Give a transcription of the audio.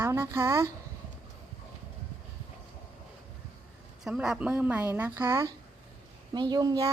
นะคะ สำหรับมือใหม่นะคะ ไม่ยุ่งยาก